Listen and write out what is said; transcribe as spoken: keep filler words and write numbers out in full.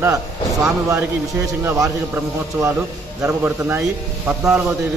స్వామివారికి విశేషంగా వార్షిక బ్రహ్మోత్సవాలు జరపబడుతున్నాయి. పద్నాలుగవ తేదీ.